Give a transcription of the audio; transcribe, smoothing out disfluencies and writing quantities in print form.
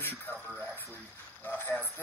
Cover actually has.